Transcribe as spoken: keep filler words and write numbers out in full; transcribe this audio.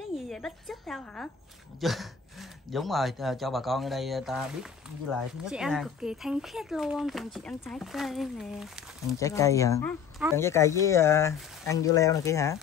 Cái gì vậy, bắt chước tao hả? Đúng rồi, cho bà con ở đây ta biết với lại thứ nhất. Chị ăn cực kỳ thanh khiết luôn, thường chị ăn trái cây nè. Ăn trái cây hả? À, à. Ăn trái cây với uh, ăn dưa leo này kia hả?